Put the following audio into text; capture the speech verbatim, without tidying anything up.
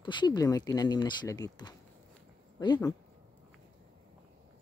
Posible may tinanim na sila dito. Ayan oh.